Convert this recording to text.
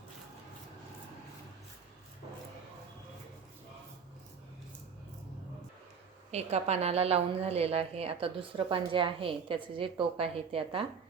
एका पानाला लावून झालेलं आहे. आता दुसरं पान जे आहे त्याचं जे टोक आहे ते आता.